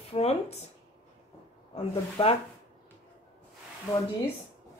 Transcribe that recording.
Front, on the back bodice.